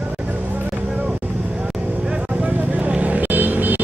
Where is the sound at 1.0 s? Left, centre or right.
Right.